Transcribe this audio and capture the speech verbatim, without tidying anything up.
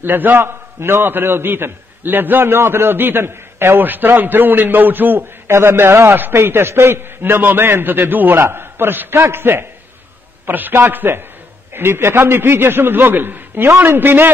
Lexo natën edhe ditën, lexo natën edhe ditën, e ushtron trunin me u çu edhe me ra shpejt e shpejt në momentet e duhura. Për shkak se, për shkak se, një, e kam një pyetje shumë të vogël. Njërin pine.